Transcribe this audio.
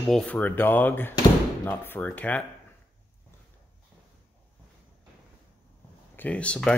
For a dog, not for a cat. Okay, so back.